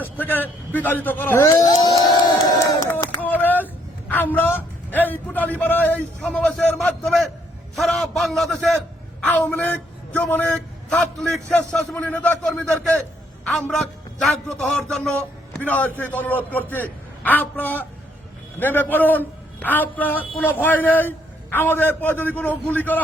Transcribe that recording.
থেকে বিতাড়িত করা হবে। সমাবেশ আমরা এই কোটালীপাড়া এই সমাবেশের মাধ্যমে সারা বাংলাদেশের আওয়ামী লীগ, যুবলীগ, ছাত্রলীগ, স্বেচ্ছাসেবী নেতা কর্মীদেরকে আমরা জাগ্রত হওয়ার জন্য বিনয়ের সহিত অনুরোধ করছি। আপনারা নেমে পড়ুন, আপনারা কোনো ভয় নেই। আমাদের পর যদি কোনো গুলি করা